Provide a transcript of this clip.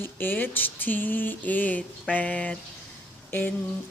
H T 8 8 N.